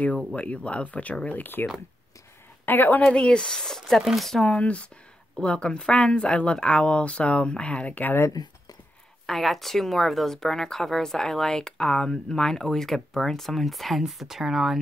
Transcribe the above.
Do what you love, which are really cute. I got one of these stepping stones, Welcome Friends. I love owl, so I had to get it. I got two more of those burner covers that I like. Mine always get burnt. Someone tends to turn on.